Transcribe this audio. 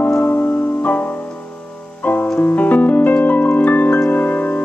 (no speech)